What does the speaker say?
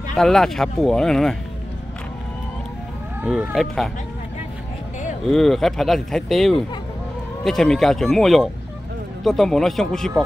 Ta la chả bùa nữa nè. Cái phà. Cái phà đó thì thấy tiêu. Cái cha mình cả chuẩn mua rồi. Tôi tao muốn nó xong cũng chỉ bỏ.